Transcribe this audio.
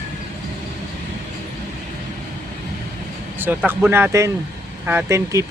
So takbo natin 10 kp.